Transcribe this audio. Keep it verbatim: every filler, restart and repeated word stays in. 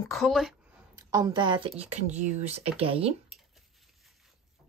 Colour on there that you can use again.